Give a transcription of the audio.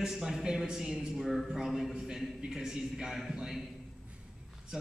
My favorite scenes were probably with Finn because he's the guy I'm playing. So.